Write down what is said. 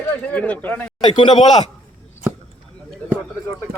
ഇക്കുന്റെ ബോളാ.